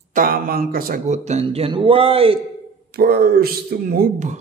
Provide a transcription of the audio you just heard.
Tamang kasagutan dyan, white first to move.